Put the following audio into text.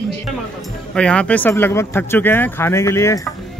और यहाँ पे सब लगभग थक चुके हैं खाने के लिए।